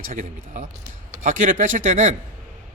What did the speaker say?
장착이 됩니다. 바퀴를 빼실 때는